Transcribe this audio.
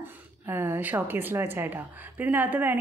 ഷോക്കേസിൽ വെച്ചായിട്ടോ. അപ്പോൾ ഇതിനകത്ത് വേണമെങ്കിൽ.